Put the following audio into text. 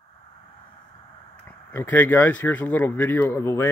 Okay guys, here's a little video of the